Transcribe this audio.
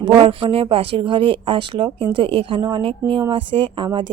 বর কনে বাসির ঘরে আসলো, কিন্তু এখানে অনেক নিয়ম আছে আমাদের।